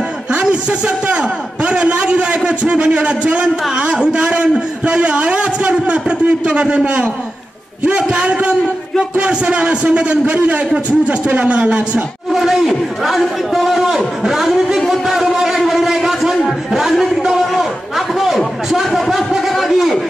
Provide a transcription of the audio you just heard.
हामी सशक्त भएर लागिरहेको छौँ भन्ने एउटा ज्वलन्त उदाहरण र यो आवाजका रूपमा प्रतिनिधित्व गर्दै म यो कार्यक्रम, यो कोर सभामा सम्बोधन गरिरहेको छु जस्तो मलाई लाग्छ। राजनीतिक दलहरू राजनीतिक मुद्दाहरूमा अगाडि बढिरहेका छन्। राजनीतिक दलहरू आफ्नो स्वार्थ प्राप्तका लागि।